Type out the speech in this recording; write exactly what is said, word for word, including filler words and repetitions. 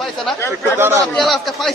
একটু দাঁড়ান। তেল আজকে।